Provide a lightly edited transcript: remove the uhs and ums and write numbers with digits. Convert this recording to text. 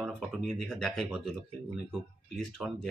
আমরা ফটো নিয়ে দেখাই ভদ্রলোককে, উনি খুব প্লিজড হন যে।